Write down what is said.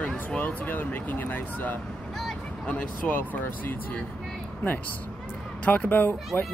And the soil together, making a nice soil for our seeds here. Nice. Talk about what